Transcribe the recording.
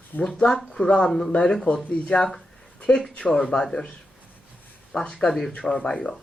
Mutlak kuralları kodlayacak tek çorbadır. Başka bir çorba yok.